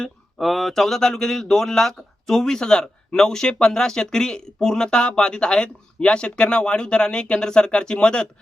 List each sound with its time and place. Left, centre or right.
0.0 s speech: centre